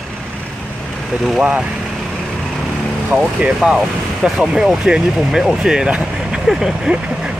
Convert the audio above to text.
ไปดูว่า เขาโอเคเปล่า แต่เขาไม่โอเคนี่ผมไม่โอเคนะ